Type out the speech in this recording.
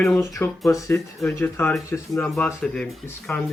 Oyunumuz çok basit. Önce tarihçesinden bahsedeyim.